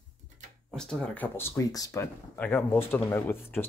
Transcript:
I still got a couple squeaks, but I got most of them out with just